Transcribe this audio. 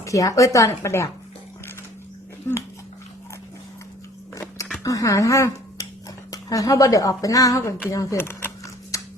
เขียเอ้ย ตอนปลาแดก อาหารถ้าเฮาบ่ได้ออกไปนา เฮาก็กินจั่งซี้